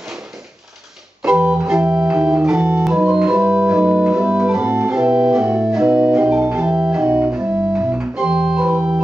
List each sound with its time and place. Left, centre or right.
1.2 s organ: centre
5.9 s keyboard: right
6.1 s organ: centre
7.1 s organ: right